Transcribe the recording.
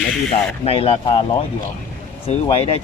นะพี่สาวในราคา100เดียว ซื้อไว้ได้